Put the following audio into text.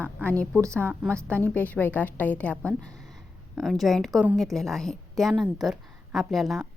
आणि पुढचा मस्तानी पेशवाई काष्टा येथे आपण जॉईंट करून घेतलेला आहे. त्यानंतर आपल्याला.